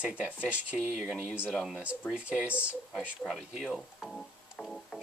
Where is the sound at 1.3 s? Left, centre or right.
Centre.